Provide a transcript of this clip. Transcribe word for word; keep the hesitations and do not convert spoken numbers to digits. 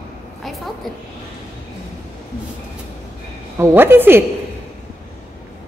I felt it. Oh, what is it?